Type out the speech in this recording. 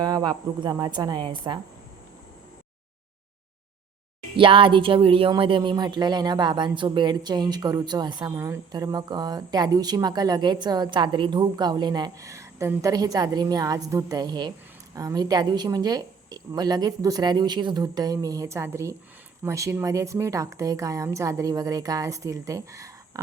वापरूक जमाचा नाही असा. या आधीच्या व्हिडिओमध्ये मी म्हटलेलं आहे ना, बाबांचो बेड चेंज करूचो असा म्हणून, तर मग त्या दिवशी माका लगेच चादरी धुवूक गावले नाही. नंतर हे चादरी मी आज धुतय हे, म्हणजे त्या दिवशी म्हणजे लगेच दुसऱ्या दिवशीच धुतय मी हे चादरी. मशीनमध्येच मी टाकते कायम चादरी वगैरे काय असतील ते.